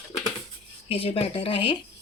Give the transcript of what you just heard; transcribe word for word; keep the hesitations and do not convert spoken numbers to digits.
हे जे बॅटर आहे.